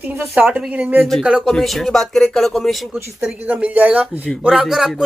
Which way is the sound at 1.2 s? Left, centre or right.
Centre.